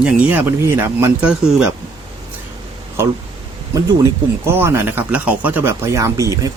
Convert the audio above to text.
อย่างนี้อ่ะพี่ๆนะมันก็คือแบบ เขา มันอยู่ในกลุ่มก้อนนะครับ แล้วเขาก็จะแบบพยายามบีบให้